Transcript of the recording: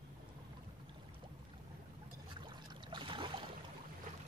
(no speech)